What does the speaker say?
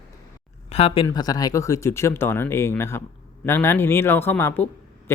ถ้าเป็นภาษาไทยก็คือจุดเชื่อมต่อนั่นเองนะครับ ดังนั้นทีนี้เราเข้ามาปุ๊บจะ